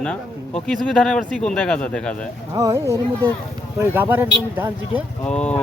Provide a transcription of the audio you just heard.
না? ও কিছু কিছু ধান এবার চিকন দেখা যায়। হয়, এর মধ্যে ওই গাবারের জমি ধান যেটা। ও।